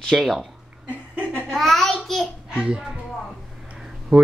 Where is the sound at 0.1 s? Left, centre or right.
Centre.